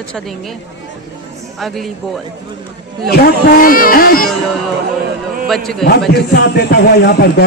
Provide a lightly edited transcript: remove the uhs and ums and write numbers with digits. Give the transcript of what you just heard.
अच्छा देंगे। अगली बॉल लो, लो, लो, लो, लो, लो, लो, बच गए, बच गए। साथ देता हुआ यहाँ पर।